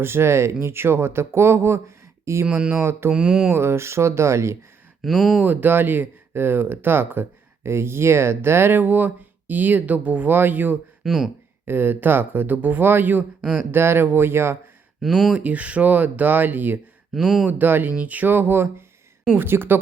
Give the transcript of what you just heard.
Вже нічого такого. Іменно тому, що далі? Ну, далі, так, є дерево і добуваю, ну, так, добуваю дерево я. Ну і що далі? Ну, далі нічого. Ну, в TikTok.